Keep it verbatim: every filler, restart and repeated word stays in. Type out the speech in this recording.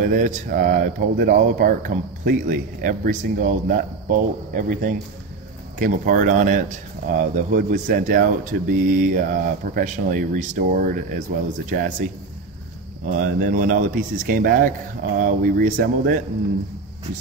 With it. Uh, I pulled it all apart completely. Every single nut, bolt, everything came apart on it. Uh, the hood was sent out to be uh, professionally restored, as well as the chassis. Uh, and then when all the pieces came back, uh, we reassembled it and you